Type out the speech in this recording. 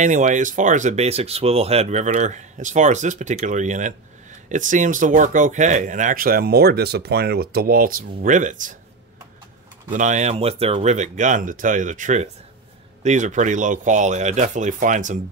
Anyway, as far as the basic swivelhead riveter, as far as this particular unit, it seems to work okay. And actually, I'm more disappointed with DeWalt's rivets than I am with their rivet gun, to tell you the truth. These are pretty low quality. I definitely find some